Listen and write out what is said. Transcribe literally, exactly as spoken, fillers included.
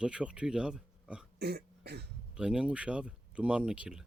Bu da çok tüydü abi. Ah. Dayının kuş abi. Dumanlı kirli.